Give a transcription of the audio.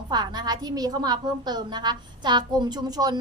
ฝากนะคะที่มีเข้ามาเพิ่มเติมนะคะ จากกลุ่มชุมชน